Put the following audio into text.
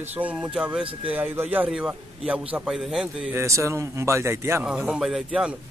Son muchas veces que ha ido allá arriba y abusa para de gente. Eso es un bar de haitiano, ¿verdad? Un bar de haitiano.